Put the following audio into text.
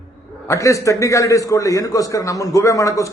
At least technicalities ಕೊಡ್ಲಿ. ಏನಕ್ಕೋಸ್ಕರ ನಮ್ಮನ್ನು ಗೂಬೆ ಮಾಡೋಕ್ಕೋಸ್ಕರ?